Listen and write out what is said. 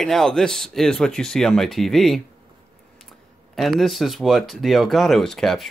Now, this is what you see on my TV, and this is what the Elgato is capturing.